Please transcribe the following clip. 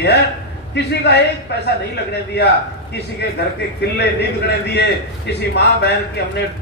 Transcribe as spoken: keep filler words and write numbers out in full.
है। किसी का एक पैसा नहीं लगने दिया, किसी के घर के किले नहीं बिगड़ने दिए, किसी माँ बहन की हमने।